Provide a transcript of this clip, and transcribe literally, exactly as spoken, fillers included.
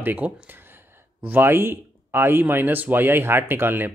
देखो y i minus y i hat निकालने।